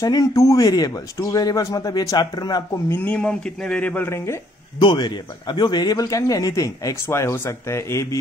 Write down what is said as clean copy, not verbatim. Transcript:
In two variables. Two variables मतलब ये chapter में आपको मिनिमम कितने वेरिएबल रहेंगे? दो वेरिएबल। अब ये variable can be anything, x y हो सकता है, ए बी।